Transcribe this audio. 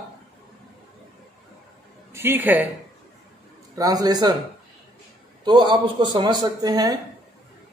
ठीक है ट्रांसलेशन, तो आप उसको समझ सकते हैं।